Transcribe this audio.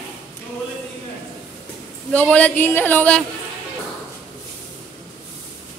2 बॉले 3 रन हो गए।